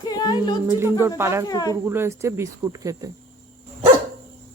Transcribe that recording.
মিলিন্দর পাড়ার কুকুরগুলো এসছে বিস্কুট খেতে।